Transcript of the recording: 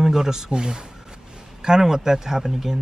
Even go to school. Kind of want that to happen again.